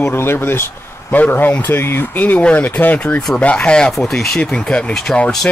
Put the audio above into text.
Will deliver this motorhome to you anywhere in the country for about half what these shipping companies charge.